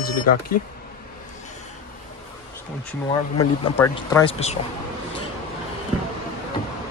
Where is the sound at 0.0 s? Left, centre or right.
Left.